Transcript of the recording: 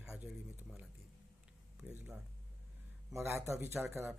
हजेरी मी तुम्हाला देईन. Praise Lord. मग आता विचार करा.